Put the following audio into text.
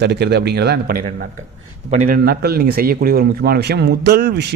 தடுக்கிறது அப்படிங்கிறதா இந்த 12 நாட்கள். இந்த 12 நாட்கள் நீங்கள் செய்யக்கூடிய ஒரு முக்கியமான விஷயம். முதல் விஷயம்.